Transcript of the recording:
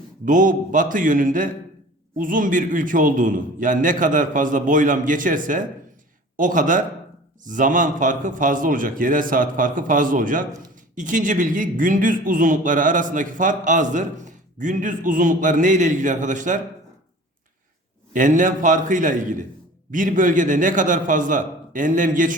Doğu batı yönünde uzun bir ülke olduğunu, yani ne kadar fazla boylam geçerse o kadar zaman farkı fazla olacak. Yerel saat farkı fazla olacak. İkinci bilgi, gündüz uzunlukları arasındaki fark azdır. Gündüz uzunlukları ne ile ilgili arkadaşlar? Enlem farkıyla ilgili. Bir bölgede ne kadar fazla enlem geçiyor?